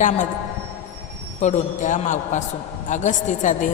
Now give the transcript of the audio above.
पडून त्यापासून अगस्तीचा देह.